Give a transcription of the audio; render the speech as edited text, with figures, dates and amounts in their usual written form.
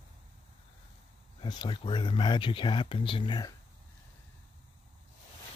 That's like where the magic happens in there.